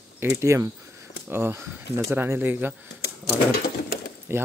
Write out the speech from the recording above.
ATM नज़र आने लगेगा। और यहाँ।